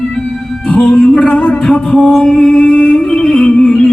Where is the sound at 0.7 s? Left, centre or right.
Left.